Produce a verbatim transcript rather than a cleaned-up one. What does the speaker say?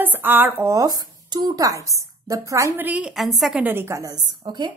Are of two types, the primary and secondary colors. Okay.